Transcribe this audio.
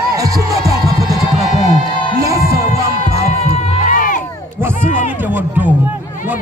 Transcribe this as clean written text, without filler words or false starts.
Ɛhye nyɛ dankafo gyekye prɛko na sɛ wampaafo. Wɔse wɔne deɛ wɔdɔ.